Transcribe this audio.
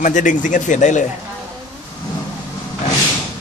มันจะดึง single phase ได้เลย